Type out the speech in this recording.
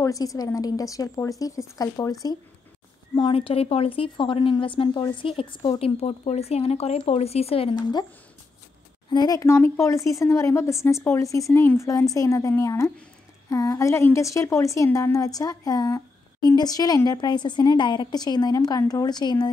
Policies വരുന്നുണ്ട്. Industrial policy, fiscal policy, monetary policy, foreign investment policy, export import policy, അങ്ങനെ കുറേ policies വരുന്നുണ്ട്. അതായത് എക്കണോമിക് പോളിസീസ് എന്ന് പറയുമ്പോൾ ബിസിനസ് പോളിസീസിനെ ഇൻഫ്ലുവൻസ് ചെയ്യുന്നത് തന്നെയാണ്. അതിൽ ഇൻഡസ്ട്രിയൽ പോളിസി എന്താണെന്ന് വെച്ചാൽ ഇൻഡസ്ട്രിയൽ എന്റർപ്രൈസസിനെ ഡയറക്റ്റ് ചെയ്യുന്നതിനും കൺട്രോൾ ചെയ്യുന്നതിനും.